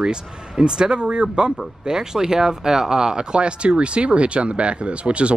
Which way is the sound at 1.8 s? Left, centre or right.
Right.